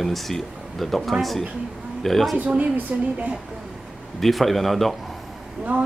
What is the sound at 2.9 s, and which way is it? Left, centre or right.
Speech, right.